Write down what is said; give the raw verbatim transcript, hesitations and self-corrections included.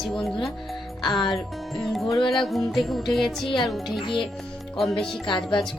বন্ধুরা। আর ভোরবেলা ঘুম থেকে উঠে গেছি, আর উঠে গিয়ে কম বেশি কাজ বাজ।